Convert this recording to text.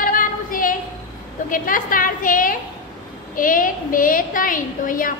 કરવાનું છે. તો કેટલા સ્ટાર છે? 1, 2, 3. તો અહીંયા.